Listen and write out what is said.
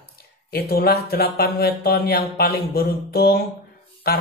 Itulah 8 weton yang paling beruntung.